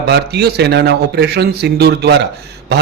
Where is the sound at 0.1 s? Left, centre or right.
Right.